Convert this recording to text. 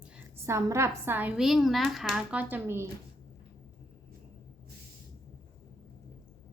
สำหรับสายวิ่งนะคะก็จะมี